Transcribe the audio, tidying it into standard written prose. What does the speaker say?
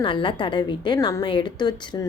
நல்லா தடவிட்டு நம்ம எடுத்து வச்சுருந்த.